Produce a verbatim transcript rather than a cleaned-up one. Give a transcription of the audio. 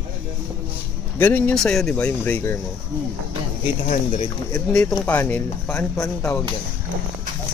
Ganun yun sa'yo, di ba? Yung breaker mo? Hmm. Yan. eight hundred. Eh, hindi itong panel. Paan, paano tawag dyan?